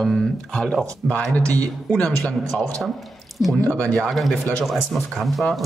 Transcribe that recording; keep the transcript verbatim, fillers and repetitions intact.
Ähm, halt auch Weine, die unheimlich lange gebraucht haben mhm. und aber ein Jahrgang, der vielleicht auch erstmal verkannt war.